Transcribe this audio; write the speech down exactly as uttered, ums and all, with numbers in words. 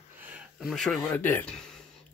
I'm gonna show you what I did.